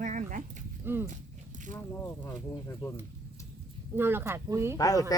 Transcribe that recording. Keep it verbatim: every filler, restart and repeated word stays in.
งามนะ อืม งามโอ้ หอยพุ่งใส่พุ่น เงาเราขาดปุ๋ย ไปเออ